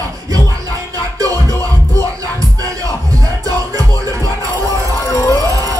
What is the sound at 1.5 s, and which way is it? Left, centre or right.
Music, right.